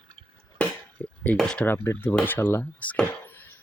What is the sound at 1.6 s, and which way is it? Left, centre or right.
Speech, left.